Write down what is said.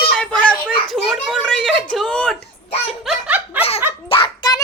नहीं बोला, कोई झूठ बोल रही है, झूठ। धक्का।